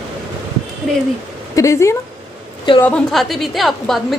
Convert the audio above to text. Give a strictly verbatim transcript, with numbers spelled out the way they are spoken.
Crazy crazy है ना। चलो अब हम खाते पीते हैं, आपको बाद में।